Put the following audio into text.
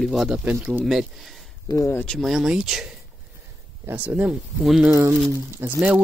Livada pentru meri. Ce mai am aici? Ia să vedem. Un zmeu.